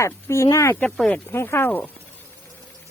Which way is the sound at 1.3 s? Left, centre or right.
Left.